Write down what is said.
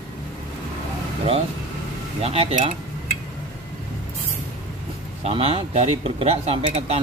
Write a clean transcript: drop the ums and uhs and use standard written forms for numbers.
Terus yang X ya, sama dari bergerak sampai ke